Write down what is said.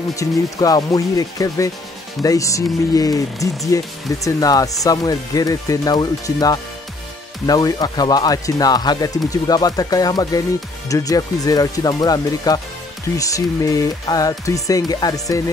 Umukinnyi witwa Muhire Kevin, Ndayishimiye Didier ndetse na Samuel Gueulette nawe ukina, nawe akaba akina hagati mu kibuga. Abataka yahamagaye ni Georgia Kwizera ukina muri Amerika, Tuyisenge Arsene.